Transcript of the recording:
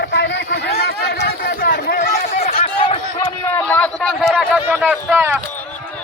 পাইলেই খুশি, না পাইলেই বেজার। মহিলাদের আকর্ষণীয় মাছ মাংস রাখার জন্য একটা।